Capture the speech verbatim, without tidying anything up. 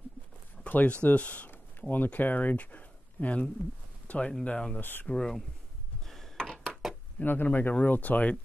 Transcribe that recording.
Place this on the carriage and tighten down the screw. You're not gonna make it real tight.